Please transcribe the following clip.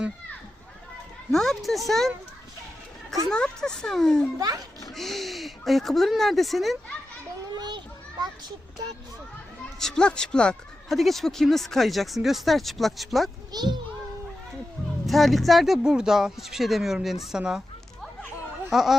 Ne yaptın sen? Kız ne yaptın sen? Bak. Ayakkabıların nerede senin? Benim bak çıplak. Çıplak çıplak. Hadi geç bakayım nasıl kayacaksın. Göster çıplak çıplak. Terlikler de burada. Hiçbir şey demiyorum Deniz sana. Aa.